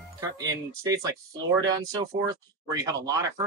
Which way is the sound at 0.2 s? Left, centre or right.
Centre.